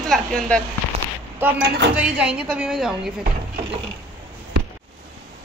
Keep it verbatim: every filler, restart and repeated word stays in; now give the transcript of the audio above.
चलाती हूँ अंदर। तो अब मैंने सोचा ये जाएंगे तभी मैं जाऊँगी फिर। देखो।